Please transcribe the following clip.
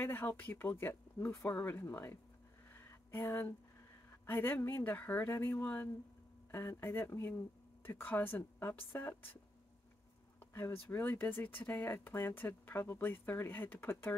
To help people move forward in life. And I didn't mean to hurt anyone, and I didn't mean to cause an upset. I was really busy today. I planted probably 30, I had to put 30.